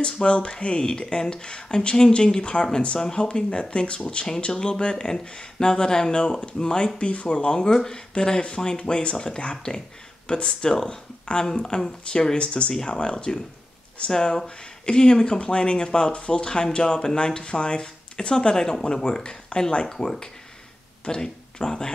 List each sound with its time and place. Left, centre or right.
0.2 s speech: left
7.0 s speech: left
12.4 s speech: left
12.7 s speech: left
18.5 s speech: left
19.5 s speech: left
20.0 s speech: left
21.5 s speech: left